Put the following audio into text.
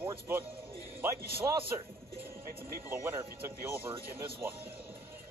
Sportsbook. Mikey Schlosser made some people a winner if you took the over in this one.